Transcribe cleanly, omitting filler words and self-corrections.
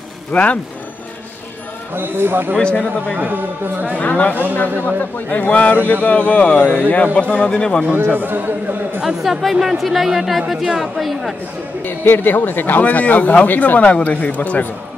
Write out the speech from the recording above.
राम कोही छैन तपाईँको? उहाँहरूले त अब यहाँ बस्न नदिने भन्नुहुन्छ त। अब सबै मान्छेलाई हटाएपछि आफै हट्छ। पेट देखाउ न, घाउ किन बनाएको रहेछ यो बच्चाको?